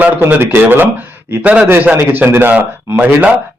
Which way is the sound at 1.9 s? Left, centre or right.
Right.